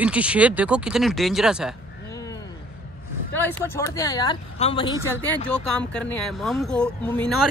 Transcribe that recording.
इनकी शेप देखो कितनी डेंजरस है। चलो इसको छोड़ते हैं यार, हम वहीं चलते हैं जो काम करने आए। मामू को मीनार।